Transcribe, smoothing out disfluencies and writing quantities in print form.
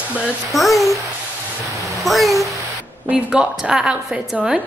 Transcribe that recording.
But it's clean. Clean. We've got our outfits on.